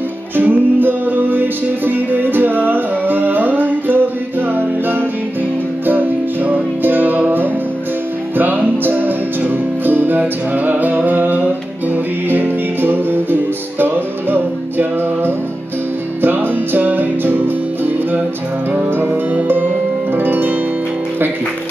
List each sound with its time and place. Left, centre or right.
0.4 s music: right
5.9 s music: right